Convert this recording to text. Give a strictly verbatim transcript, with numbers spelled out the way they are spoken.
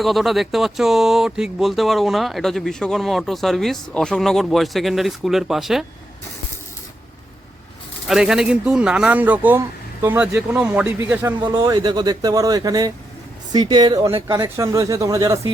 কতটা দেখতে পাচ্ছ ঠিক বলতে পারবো না। এটা হচ্ছে Vishwakarma auto service, Ashoknagar boys secondary স্কুলের পাশে। আর এখানে কিন্তু নানান রকম তোমরা যে কোনো মডিফিকেশান বলো, এই দেখো দেখতে পারো এখানে সিটের অনেক কানেকশন রয়েছে। তোমরা যারা সিট